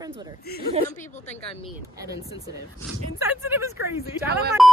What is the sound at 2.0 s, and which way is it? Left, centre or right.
A woman's voice, centre.